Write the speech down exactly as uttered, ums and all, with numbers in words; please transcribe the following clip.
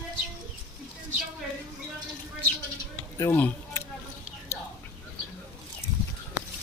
Yung.